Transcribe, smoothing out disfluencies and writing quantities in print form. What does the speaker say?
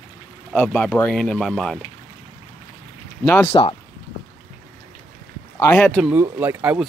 of my brain and my mind. Nonstop. I had to move, like I was